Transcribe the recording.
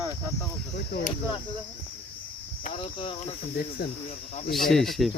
দেখছেন? সেই।